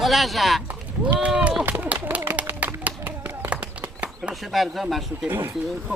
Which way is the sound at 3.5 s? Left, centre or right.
Right.